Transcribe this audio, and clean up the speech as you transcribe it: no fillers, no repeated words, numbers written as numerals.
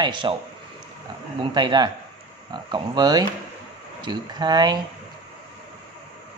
Sổ, buông tay ra, cộng với chữ khai.